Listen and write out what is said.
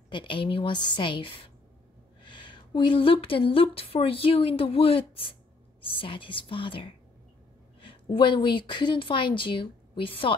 that Amy was safe. "We looked and looked for you in the woods," said his father. "When we couldn't find you, we thought